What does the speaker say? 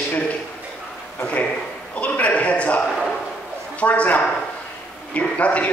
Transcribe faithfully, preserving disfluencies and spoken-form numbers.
fifty. Okay, a little bit of a heads up. For example, you, not that you